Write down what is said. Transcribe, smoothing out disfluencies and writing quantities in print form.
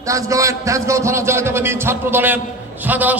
তেজগাঁও থানা জাতীয়তাবাদী ছাত্র দলের সাধারণ।